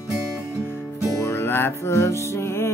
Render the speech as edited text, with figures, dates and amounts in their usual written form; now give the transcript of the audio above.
For a life of sin.